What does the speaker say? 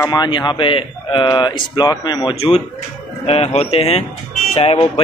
सामान यहाँ पे इस ब्लॉक में मौजूद होते हैं, चाहे वो।